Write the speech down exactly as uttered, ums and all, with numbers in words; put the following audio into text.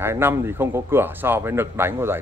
Hai năm thì không có cửa so với lực đánh của giải.